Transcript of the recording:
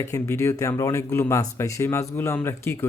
দেখেন ভিডিওতে আমরা অনেকগুলো মাছ পাই, সেই মাছগুলো আমরা কি করি?